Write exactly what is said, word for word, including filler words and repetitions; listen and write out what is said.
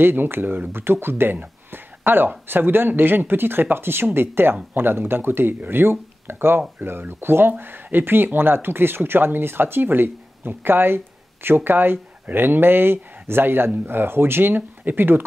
Et donc le, le Butokuden. Alors, ça vous donne déjà une petite répartition des termes. On a donc d'un côté Ryu, d'accord, le, le courant, et puis on a toutes les structures administratives, les donc Kai, Kyokai, Renmei, Zaidan euh, Hojin, et puis de l'autre